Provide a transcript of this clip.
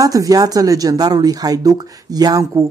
Dat viață legendarului haiduc Iancu.